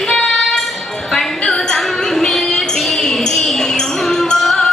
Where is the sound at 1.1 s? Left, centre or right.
Centre.